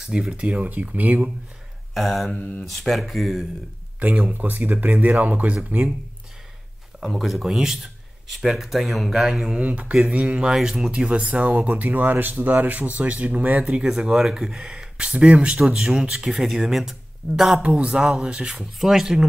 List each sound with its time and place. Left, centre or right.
0.0 s speech: centre; by 1.3 s right
2.0 s speech: centre
2.3 s speech: left
2.6 s speech: centre
4.0 s speech: right
7.0 s speech: centre
9.6 s speech: right; by 16.9 s centre
17.2 s speech: left
17.6 s speech: centre